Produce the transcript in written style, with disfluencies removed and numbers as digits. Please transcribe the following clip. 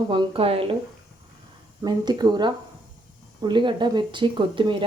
వంకాయలు, మెంతికూర, ఉల్లిగడ్డ, మిర్చి, కొత్తిమీర.